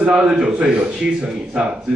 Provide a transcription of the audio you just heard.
到29岁有70%以上支。